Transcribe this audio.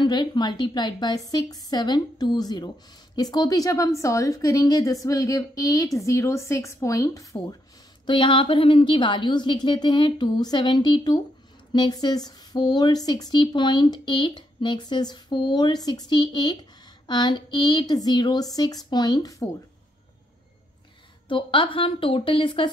Multiplied by 6720। इसको भी जब हम सॉल्व करेंगे this will give 806.4। तो यहाँ पर हम इनकी वैल्यूज लिख लेते हैं 272, next is 460.8, next is 468 and 806.4। तो अब हम टोटल इसका